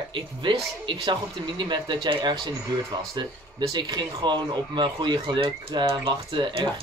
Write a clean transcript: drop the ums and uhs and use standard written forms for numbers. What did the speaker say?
Ik wist, ik zag op de minimap dat jij ergens in de buurt was. Dus ik ging gewoon op mijn goede geluk wachten ergens.